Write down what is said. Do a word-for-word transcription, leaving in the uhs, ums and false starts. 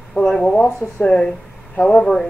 But I will also say, however,